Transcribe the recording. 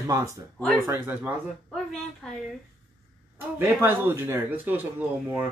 Monster. We'll go with Frankenstein's monster? Or vampire. Vampire's a little generic. Let's go with something a little more.